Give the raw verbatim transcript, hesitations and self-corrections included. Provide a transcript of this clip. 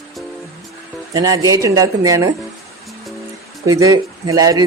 ഞാൻ ആദ്യമായിട്ട് ഉണ്ടാക്കുന്നതാണ്. അപ്പോൾ ഇത് എല്ലാവരും.